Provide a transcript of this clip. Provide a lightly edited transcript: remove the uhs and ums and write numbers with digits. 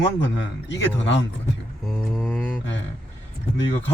거는 이게 더 나은 것 같아요. 예. 근데 이거.